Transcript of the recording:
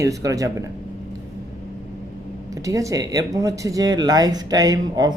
Use করা যাবে না। তো ঠিক আছে, এরপর হচ্ছে যে life time of.